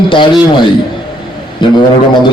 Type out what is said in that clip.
താഴെയുമായി ഞാൻ ബഹുമാനപ്പെട്ട മന്ത്രി.